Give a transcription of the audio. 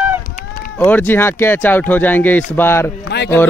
और जी हाँ, catch out हो जाएंगे इस बार। और।